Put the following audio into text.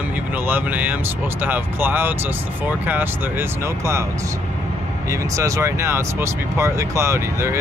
Even 11 a.m. supposed to have clouds. That's the forecast. There is no clouds. It even says right now it's supposed to be partly cloudy. There